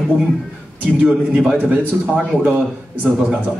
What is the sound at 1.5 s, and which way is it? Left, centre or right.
Speech, right.